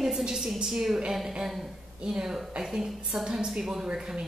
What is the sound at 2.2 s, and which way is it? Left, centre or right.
Speech, centre.